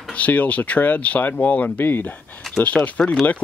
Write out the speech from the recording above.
Seals the tread, sidewall, and bead. So this stuff's pretty liquid.